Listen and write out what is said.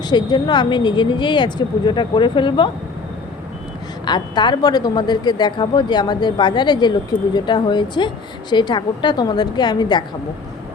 সেই জন্য আমি নিজে নিজেই আজকে পুজোটা করে ফেলবো। আর তারপরে তোমাদেরকে দেখাবো যে আমাদের বাজারে যে লক্ষ্মী পুজোটা হয়েছে সেই ঠাকুরটা তোমাদেরকে আমি দেখাবো।